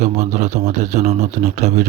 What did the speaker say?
বন্ধুরা, তোমাদের জন্য নতুন একটা ভিডিও।